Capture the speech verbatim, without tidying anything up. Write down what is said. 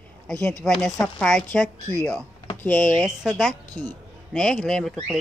A gente vai nessa parte aqui, ó, que é essa daqui, né? Lembra que eu falei?